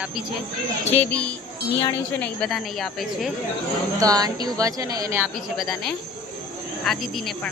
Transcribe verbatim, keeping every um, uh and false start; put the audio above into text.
આપી છે. જે બી નિયાણી છે ને એ બધાને એ આપે છે. તો આ આંટી ઊભા છે ને, એને આપી છે બધાને. આ દીદીને પણ.